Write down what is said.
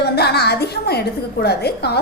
வந்து ஆனால் அதிகமாக எடுத்துக்க கூடாது.